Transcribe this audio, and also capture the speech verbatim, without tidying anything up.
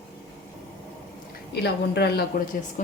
ఇలా ఉండ్రాళ్ళ కూడా చేసుకొని.